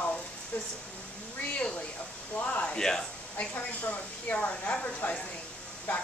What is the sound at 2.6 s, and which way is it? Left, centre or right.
Speech, centre.